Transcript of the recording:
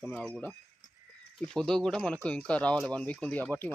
అవి కూడా. ఈ పొద్దు కూడా మనకు ఇంకా రావాలి, 1 వీక్ ఉంది కాబట్టి.